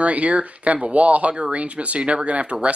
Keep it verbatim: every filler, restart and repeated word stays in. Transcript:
Right here, kind of a wall hugger arrangement, so you're never gonna have to rest.